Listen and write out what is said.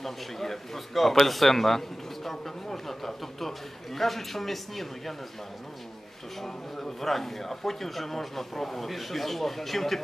Там ще є. Апельсин, да. Трускавка можна, так. Тобто кажуть, що м'ясні, ну я не знаю. Ну, то що вранні, а потім вже можна пробувати більш. Чим ти.